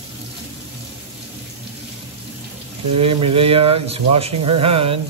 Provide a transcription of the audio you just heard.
Okay, Mireya is washing her hands.